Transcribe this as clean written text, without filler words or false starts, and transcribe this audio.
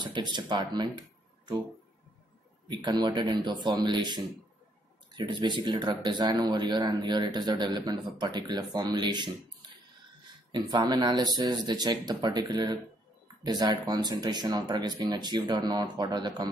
Pharmaceutics department to be converted into a formulation. So it is basically drug design over here, and here it is the development of a particular formulation. In pharm analysis, they check the particular desired concentration of drug is being achieved or not, what are the